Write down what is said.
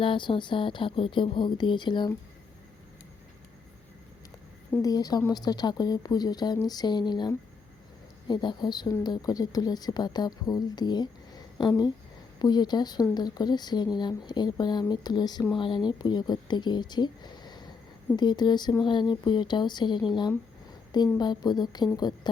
শশা ঠাকুরকে ভোগ দিয়েছিলাম। দিয়ে সমস্ত ঠাকুরের পুজোটা আমি সেরে নিলাম। এই দেখো, সুন্দর করে তুলসী পাতা ফুল দিয়ে আমি পুজোটা সুন্দর করে সেরে নিলাম। এরপরে আমি তুলসী মহারানীর পুজো করতে গিয়েছি। দিয়ে তুলসী মহারানীর পুজোটাও সেরে নিলাম। তিনবার প্রদক্ষিণ করতে।